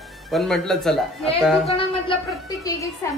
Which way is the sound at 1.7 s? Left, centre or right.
Centre.